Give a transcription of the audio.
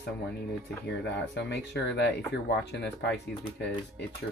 Someone needed to hear that. So make sure that if you're watching this, Pisces, because it's your